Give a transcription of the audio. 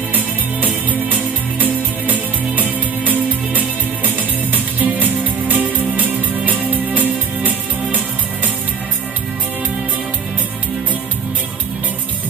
(no speech)